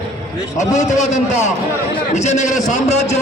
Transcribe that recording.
ಅದ್ಭುತವಾದಂತ ವಿಜಯನಗರ ಸಾಮ್ರಾಜ್ಯ.